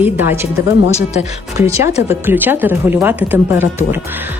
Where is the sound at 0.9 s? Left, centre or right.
Left.